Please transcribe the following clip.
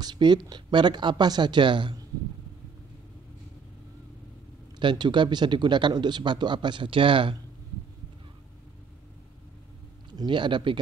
Speed merek apa saja. Dan juga bisa digunakan untuk sepatu apa saja. Ini ada.